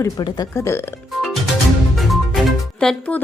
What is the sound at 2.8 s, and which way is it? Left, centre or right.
Speech, centre.